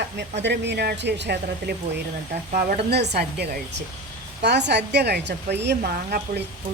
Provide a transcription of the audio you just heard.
മധുര മീനാക്ഷി ക്ഷേത്രത്തിൽ പോയിരുന്നു കേട്ടോ. അപ്പോൾ അവിടെ നിന്ന് സദ്യ കഴിച്ച്. അപ്പോൾ ആ സദ്യ കഴിച്ചപ്പോൾ ഈ മാങ്ങ.